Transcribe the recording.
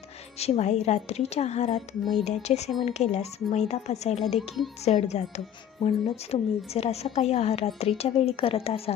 शिवाय रात्रीच्या आहारात मैद्याचे सेवन केल्यास मैदा पचायला देखील जड जातो. म्हणूनच तुम्ही जर असा काही आहार रात्रीच्या वेळी करत असाल.